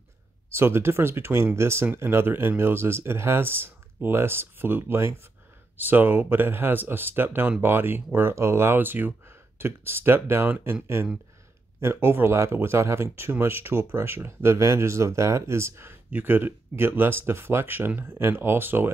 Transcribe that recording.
So the difference between this and other endmills is it has less flute length. So, but it has a step down body where it allows you to step down and overlap it without having too much tool pressure. The advantages of that is you could get less deflection, and also